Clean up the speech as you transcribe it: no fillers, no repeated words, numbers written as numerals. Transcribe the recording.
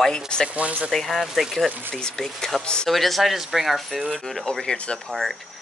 White stick ones that they have, they get these big cups. So we decided to just bring our food over here to the park.